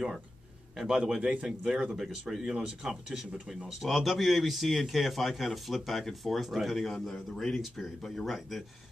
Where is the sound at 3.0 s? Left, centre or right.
Centre.